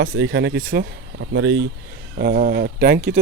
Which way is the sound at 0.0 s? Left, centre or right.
Right.